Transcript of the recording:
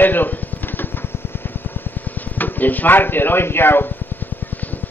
Efezów, ten czwarty rozdział.